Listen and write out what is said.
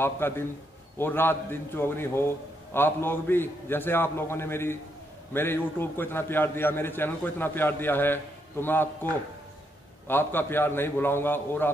आपका दिन और रात दिन चौगनी हो। आप लोग भी जैसे आप लोगों ने मेरे यूट्यूब को इतना प्यार दिया, मेरे चैनल को इतना प्यार दिया है, तो मैं आपको आपका प्यार नहीं भुलाऊंगा और।